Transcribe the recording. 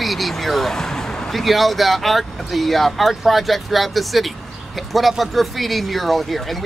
Graffiti mural. You know, the art project throughout the city. Put up a graffiti mural here, and